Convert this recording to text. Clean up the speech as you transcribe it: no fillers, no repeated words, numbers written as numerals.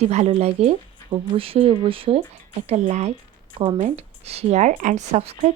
ভালো লাগে অবশ্যই অবশ্যই একটা like, comment, share and subscribe.